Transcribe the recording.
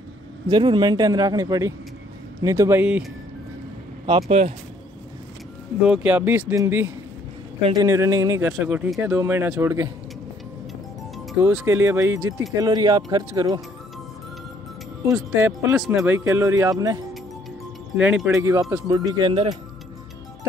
ज़रूर मेंटेन रखनी पड़ी, नहीं तो भाई आप 2 क्या 20 दिन भी कंटिन्यू रनिंग नहीं कर सको, ठीक है, 2 महीना छोड़ के। तो उसके लिए भाई जितनी कैलोरी आप खर्च करो उस तय प्लस में भाई कैलोरी आपने लेनी पड़ेगी वापस बॉडी के अंदर।